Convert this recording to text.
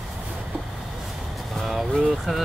Baruch.